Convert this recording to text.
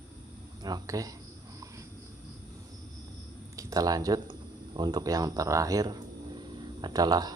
Oke, kita lanjut. Untuk yang terakhir adalah